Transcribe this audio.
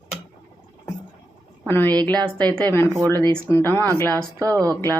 మనం ఏ గ్లాస్తో అయితే మినపగుళ్ళు తీసుకుంటామో ఆ గ్లాస్తో ఒక గ్లాస్.